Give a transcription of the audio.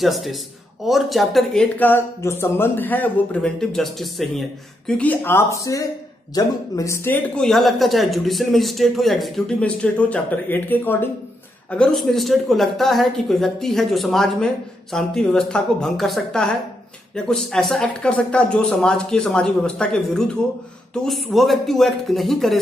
Justice. और chapter 8 का जो संबंध है वो प्रिवेंटिव जस्टिस से ही है, क्योंकि आपसे जब मजिस्ट्रेट को यह लगता है, चाहे जुडिशियल मजिस्ट्रेट हो या एग्जीक्यूटिव मजिस्ट्रेट हो, चैप्टर 8 के अकॉर्डिंग अगर उस मजिस्ट्रेट को लगता है कि कोई व्यक्ति है जो समाज में शांति व्यवस्था को भंग कर सकता है या कुछ ऐसा एक्ट कर सकता है जो समाज के सामाजिक व्यवस्था के विरुद्ध हो, तो वो व्यक्ति वो एक्ट नहीं करे।